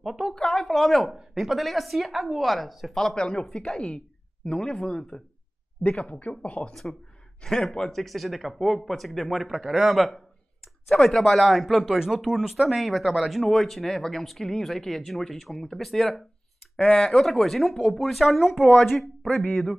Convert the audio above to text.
Pode tocar e falar, ó, meu, vem pra delegacia agora. Você fala pra ela, meu, fica aí, não levanta. Daqui a pouco eu volto. Pode ser que seja daqui a pouco, pode ser que demore pra caramba. Você vai trabalhar em plantões noturnos também, vai trabalhar de noite, né? Vai ganhar uns quilinhos aí, que é de noite a gente come muita besteira. Outra coisa, o policial ele não pode, proibido,